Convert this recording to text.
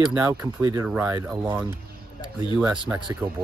We have now completed a ride along the U.S.-Mexico border.